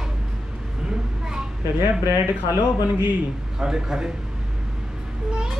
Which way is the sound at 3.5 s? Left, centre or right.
Centre.